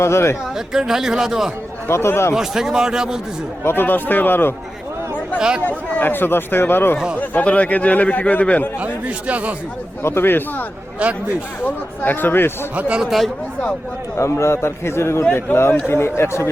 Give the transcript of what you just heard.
বাজারে? এক কেজি ঢালি ফেলা দেওয়া। কত দাম? 10 থেকে 12 টাকা বলতেছে। কত? 10 থেকে 12? এক। 110 থেকে 12। কত টাকা কেজি হলে বিক্রি করে দিবেন? আমি 20 টাকা আছি। কত? 20? এক 20। 120। হ্যাঁ, তাহলে তাই। আমরা তার খেজুরি গুড় দেখলাম, তিনি 120।